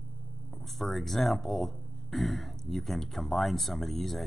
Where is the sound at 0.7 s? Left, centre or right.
Centre.